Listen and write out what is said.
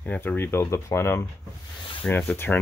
Gonna have to rebuild the plenum. We're gonna have to turn